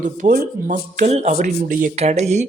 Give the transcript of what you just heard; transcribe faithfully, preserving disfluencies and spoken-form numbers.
போல் மக்கள் அவரினுடைய கடையை.